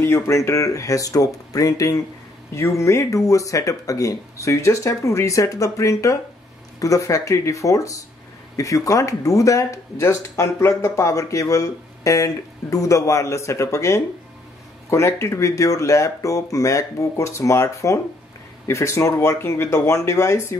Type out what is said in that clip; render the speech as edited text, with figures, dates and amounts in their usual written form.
Your printer has stopped printing, you may do a setup again. So you just have to reset the printer to the factory defaults. If you can't do that, just unplug the power cable and do the wireless setup again. Connect it with your laptop, MacBook or smartphone. If it's not working with the one device, you